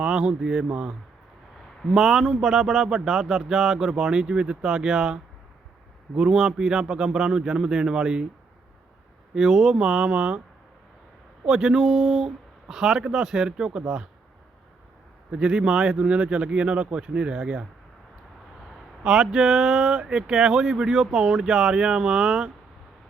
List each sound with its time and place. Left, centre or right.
0.0 s speech: centre
1.8 s speech: centre
9.3 s speech: centre
9.8 s speech: right
11.4 s speech: centre
15.3 s speech: centre
19.0 s speech: centre